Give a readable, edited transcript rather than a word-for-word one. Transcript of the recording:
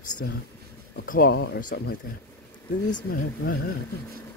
A claw or something like that. This is my rock.